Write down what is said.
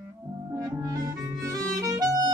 (no speech)